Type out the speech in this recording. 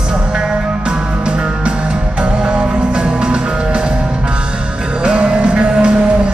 Something, everything. You are with me.